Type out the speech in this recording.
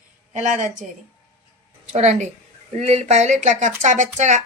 ఎలా దంచేది చూడండి. ఉల్లిపాయలు ఇట్లా కచ్చాబెచ్చగా.